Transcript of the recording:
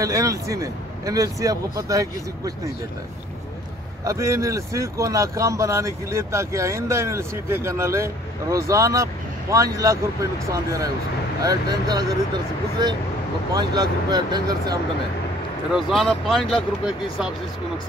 NLC ने, NLC आपको पता है किसी को कुछ नहीं देता है। अभी NLC को नाकाम बनाने के लिए, ताकि आइंदा NLC ठेका न ले, रोज़ाना 5 लाख रुपए नुकसान दे रहा है उसको। आयल टैंकर अगर इधर से गुजरे तो 5 लाख रुपए टैंकर से आमदन है, रोज़ाना 5 लाख रुपए के हिसाब से इसको नुकसान।